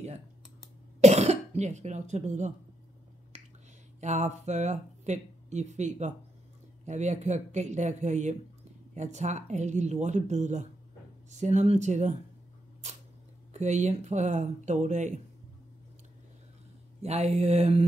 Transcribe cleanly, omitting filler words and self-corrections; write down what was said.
Jeg skal nok tage billeder. Jeg har 45 i feber. Jeg er ved at køre galt, da jeg kører hjem. Jeg tager alle de lortebilleder. Sender dem til dig. Kører hjem fra Dorte af. Jeg.